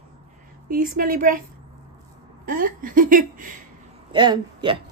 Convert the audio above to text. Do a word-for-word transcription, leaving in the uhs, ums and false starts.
You smelly breath. Huh? um, yeah.